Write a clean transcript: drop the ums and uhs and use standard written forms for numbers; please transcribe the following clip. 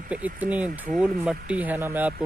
इतनी धूल मट्टी है ना, मैं आपको।